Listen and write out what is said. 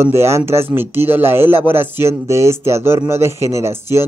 Donde han transmitido la elaboración de este adorno de generación.